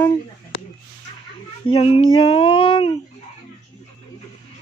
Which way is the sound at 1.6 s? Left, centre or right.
Left.